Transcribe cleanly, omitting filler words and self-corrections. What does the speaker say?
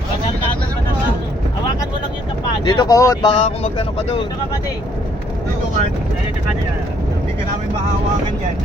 Hawakan mo lang yung kapanya. Dito ka ho, at baka ako magkano ka doon. Dito ka, pati. Dito ka. Dito ka niya. Hindi ka namin mahawakan yan.